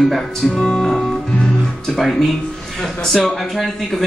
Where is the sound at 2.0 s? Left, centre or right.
Centre.